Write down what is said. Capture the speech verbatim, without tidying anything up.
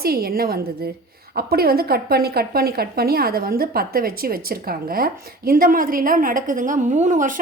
என்ன வந்தது? அப்படி வந்து கட் பண்ணி கட் பண்ணி கட் பண்ணி அதை வந்து பற்ற வச்சு வச்சுருக்காங்க. இந்த மாதிரிலாம் நடக்குதுங்க. மூணு வருஷம்.